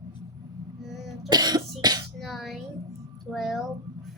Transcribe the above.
3, 6, 9, 12.